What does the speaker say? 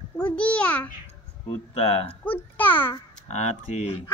गुदिया। कुत्ता। कुत्ता। हाथी।